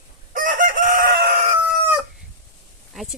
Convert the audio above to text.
Ачим.